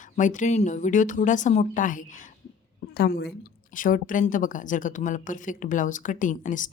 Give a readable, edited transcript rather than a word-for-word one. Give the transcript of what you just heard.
मैत्रिणींनो, व्हिडिओ थोडासा मोठा आहे, त्यामुळे शेवटपर्यंत बघा. जर का तुम्हाला perfect blouse cutting आणि